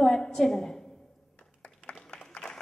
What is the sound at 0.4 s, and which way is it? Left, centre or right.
Speech, centre.